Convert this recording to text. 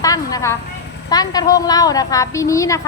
ตั้งนะคะ ตั้งกระทงเรานะคะ ปีนี้นะคะ